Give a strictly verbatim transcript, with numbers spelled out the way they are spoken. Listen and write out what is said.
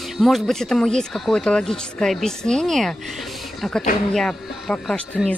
Может быть, этому есть какое-то логическое объяснение, о котором я пока что не